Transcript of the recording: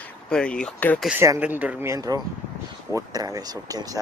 Pero yo creo que se andan durmiendo otra vez o quién sabe.